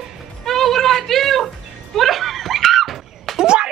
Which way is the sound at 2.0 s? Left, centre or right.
Centre.